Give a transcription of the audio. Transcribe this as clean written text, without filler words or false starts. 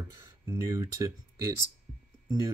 New to it's new.